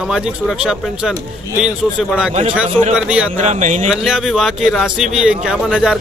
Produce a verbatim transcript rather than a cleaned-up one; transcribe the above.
सामाजिक सुरक्षा पेंशन तीन सौ से बढ़ा के छह सौ कर दिया था। कन्या विवाह की राशि भी इक्यावन हजार।